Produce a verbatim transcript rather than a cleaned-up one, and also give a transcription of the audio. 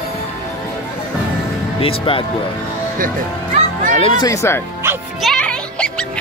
This bad boy. Now let me tell you something. It's scary.